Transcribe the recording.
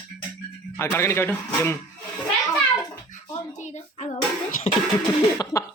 అది కడగని కట్టు జమ్ము.